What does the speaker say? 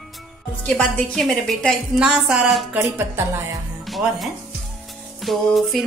उसके बाद देखिए मेरे बेटा इतना सारा कड़ी पत्ता लाया है और है, तो फिर।